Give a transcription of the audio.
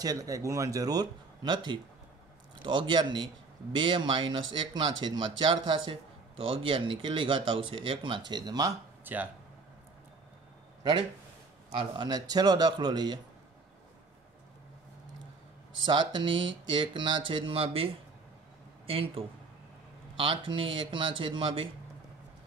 છે, એટલે કંઈ ગુણવાની જરૂર નથી. તો 11ની 2 માઇનસ 1ના છેદમાં 4 થશે. તો 11ની કેટલી ઘાત આવશે? 1ના છેદમાં 4. રેડી? હાલો, અને છેલ્લો દાખલો લઈએ. 7ની 1ના છેદમાં 2 ઇન્ટુ 8ની 1ના છેદમાં 2.